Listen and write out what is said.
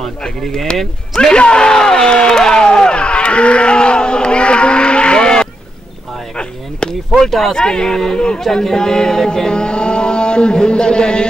अगली गेंद, अगली गेंद की फुल टॉस गेंद, ऊंचा खेले लेकिन।